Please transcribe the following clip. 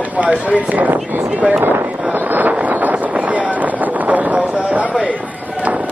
Mai Sri Sipai Maximilian, Tuang thau sa lam e.